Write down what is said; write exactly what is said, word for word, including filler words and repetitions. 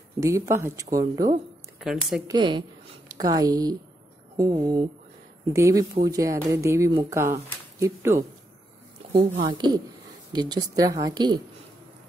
ದೀಪ ಹಚ್ಕೊಂಡು ಕಳಸಕ್ಕೆ ಕಾಯಿ, ಹೂವು, ದೇವಿ ಪೂಜೆ ಆದರೆ ದೇವಿ ಮುಖ ಇಟ್ಟು ಹೂವು ಹಾಕಿ, ಗೆಜ್ಜಸ್ತ್ರ ಹಾಕಿ.